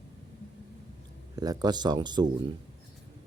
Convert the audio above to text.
แล้วก็ 20